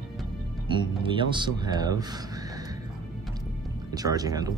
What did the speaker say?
We also have a charging handle.